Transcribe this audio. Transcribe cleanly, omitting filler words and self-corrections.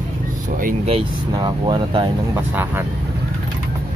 So ayun guys, nakakuha na tayo ng basahan.